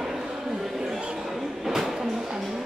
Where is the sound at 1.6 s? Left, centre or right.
Centre.